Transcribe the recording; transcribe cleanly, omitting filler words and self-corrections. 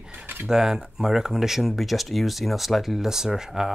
then my recommendation would be just use, you know, slightly lesser